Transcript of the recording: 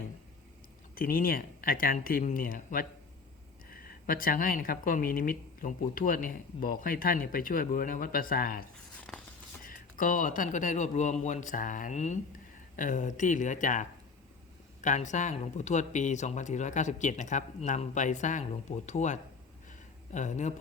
ทีนี้เนี่ยอาจารย์ทิมเนี่ยวัดช้างให้นะครับ ก็มีนิมิตหลวงปู่ทวดเนี่ยบอกให้ท่านเนี่ยไปช่วยบูรณะวัดปราสาท ก็ท่านก็ได้รวบรวมมวลสาร ที่เหลือจาก การสร้างหลวงปู่ทวดปี 2497 นะครับนำไปสร้างหลวงปู่ทวด เนื้อ